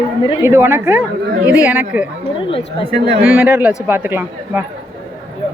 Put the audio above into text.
இது உனக்கு, இது எனக்கு. மிரரில் வச்சு பார்த்துக்கலாம், வா.